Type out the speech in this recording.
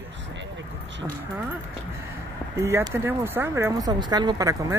Ajá. Y ya tenemos hambre, vamos a buscar algo para comer.